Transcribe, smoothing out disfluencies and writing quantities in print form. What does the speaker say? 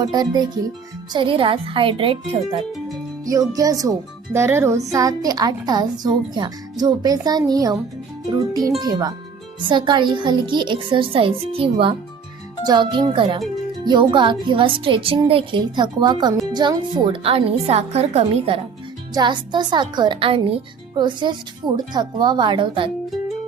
Water देखील शरीरास hydrate ठेवतात. योग्य झोप. दररोज 7 ते 8 तास झोप घ्या. झोपेचा नियम रुटीन ठेवा. सकाळी हलकी एक्सरसाइज किंवा जॉगिंग करा. योगा किंवा स्ट्रेचिंग देखील थकवा कमी. जंक फूड आणि साखर कमी करा. जास्त साखर आणि प्रोसेस्ड फूड थकवा वाढवतात.